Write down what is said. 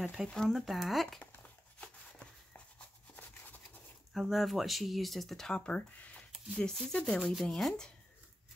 Paper on the back. I love what she used as the topper. This is a belly band.